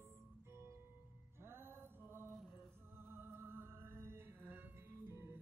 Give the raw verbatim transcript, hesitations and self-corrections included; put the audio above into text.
As long as I have you.